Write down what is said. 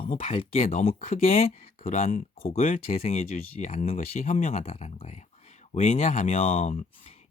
너무 밝게, 너무 크게 그러한 곡을 재생해 주지 않는 것이 현명하다라는 거예요. 왜냐하면